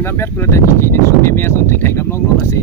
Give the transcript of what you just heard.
Nambet pulote chichi ning sumeme ason thek dam longlo lasi.